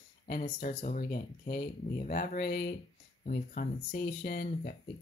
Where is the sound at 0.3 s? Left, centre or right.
Left.